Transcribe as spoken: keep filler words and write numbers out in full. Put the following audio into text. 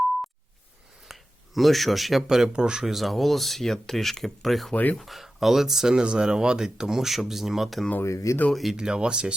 Ну що ж, я перепрошую за голос, я трішки прихворів, але це не завадить тому, щоб знімати нові відео, і для вас я.